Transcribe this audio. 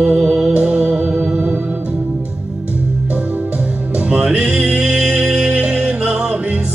Малина.